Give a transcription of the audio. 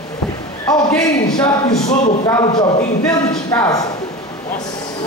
Alguém já pisou no calo de alguém dentro de casa? Nossa.